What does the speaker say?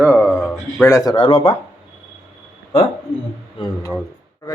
ಬೇಳೆ ಸಾರು ಅಲ್ವಪ್ಪ? ಹಾಂ, ಹ್ಞೂ, ಹೌದು.